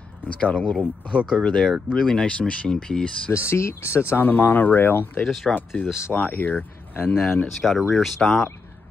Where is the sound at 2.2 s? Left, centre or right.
Left.